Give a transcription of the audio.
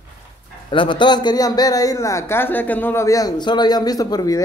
Las patojas querían ver ahí en la casa, ya que no lo habían, solo habían visto por video.